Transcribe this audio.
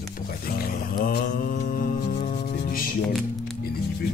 Ne pourra décrire. Les lucioles et les libellules.